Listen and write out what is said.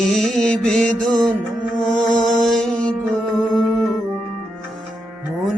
বেদনায় গো।